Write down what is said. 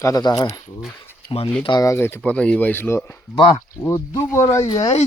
కాదా, మందు తాగాక ఎత్తిపోతా ఈ వయసులో. బా వద్దు పోరా. ఏ.